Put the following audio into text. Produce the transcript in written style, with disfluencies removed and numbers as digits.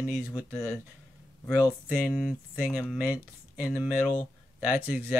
With the real thin thing of mint in the middle. That's exactly.